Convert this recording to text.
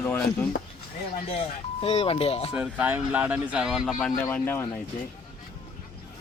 डोळ्यातून. हे भांड्या. सर कायम लाडाने सर्वांना बांड्या बांड्या म्हणायचे.